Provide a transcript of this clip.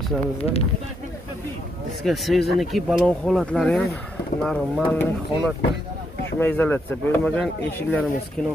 Mashinamizda diska so'ziniki, balon holatlari ham нормальный holatda. Шумоизоляция bo'lmagan, eshiklarimiz kino.